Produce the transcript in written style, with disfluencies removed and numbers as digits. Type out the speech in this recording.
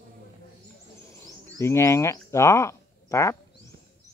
Đi ngang á, đó, táp.